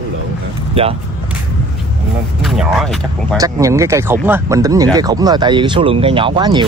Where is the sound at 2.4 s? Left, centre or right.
Centre.